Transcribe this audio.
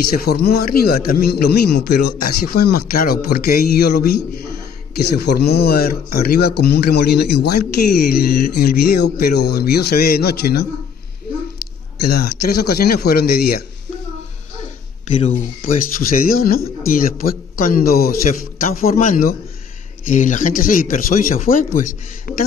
Y se formó arriba también lo mismo, pero así fue más claro, porque ahí yo lo vi que se formó arriba como un remolino, igual que en el video, pero el video se ve de noche, ¿no? Las tres ocasiones fueron de día. Pero pues sucedió, ¿no? Y después cuando se estaba formando, la gente se dispersó y se fue, pues.